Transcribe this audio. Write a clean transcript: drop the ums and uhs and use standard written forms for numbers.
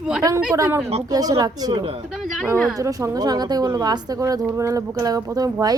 হঠাৎ করে আমার বুকে এসে লাগছিল। ওর জন্য সঙ্গে সঙ্গে থেকে বললো আস্তে করে ধরবে, নাহলে বুকে লাগবে। প্রথমে ভয়।